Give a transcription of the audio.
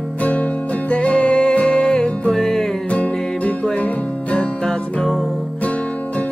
အသေးကွယ်နေပြီကွယ်တတ်တာကျွန်တော်။